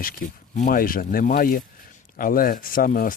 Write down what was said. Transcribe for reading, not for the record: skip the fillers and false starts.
Майже немає, але саме